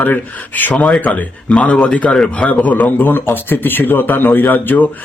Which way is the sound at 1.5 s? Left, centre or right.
Left.